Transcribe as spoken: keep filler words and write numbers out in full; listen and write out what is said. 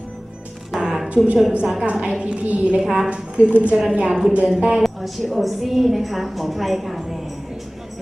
จากชุมชนอุตสาหกรรม ไอ พี พี นะคะ คือคุณจรัญญาบุญเดินแต้ ออชิโอซี่นะคะ ขออภัยค่ะแหม